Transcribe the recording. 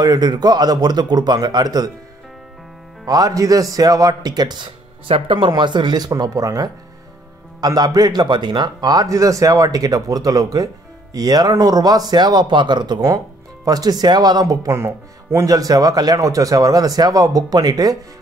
எப்படி இருக்கோ அதை பொறுத்து கொடுப்பாங்க. அடுத்தது ஆர்ஜித சேவா டிக்கெட்ஸ் செப்டம்பர் மாதத்துக்கு ரிலீஸ் பண்ண போகிறாங்க. அந்த அப்டேட்டில் பார்த்தீங்கன்னா ஆர்ஜித சேவா டிக்கெட்டை பொறுத்தளவுக்கு 200 ரூபா சேவா பார்க்குறதுக்கும் ஃபஸ்ட்டு சேவா தான் புக் பண்ணணும். ஊஞ்சல் சேவா, கல்யாண உற்சவ சேவா இருக்கும். அந்த சேவாவை புக் பண்ணிவிட்டு